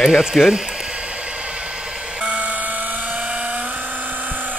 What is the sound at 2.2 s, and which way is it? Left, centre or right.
Vehicle, right.